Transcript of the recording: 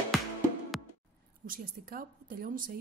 Ουσιαστικά όπου τελειώνουν σε.